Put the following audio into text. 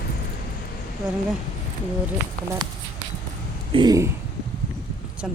பாருங்க, இது ஒரு கலர்.